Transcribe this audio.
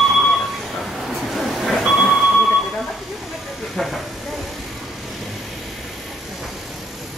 頑張ってよ。